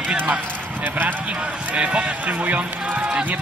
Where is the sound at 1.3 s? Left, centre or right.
Right.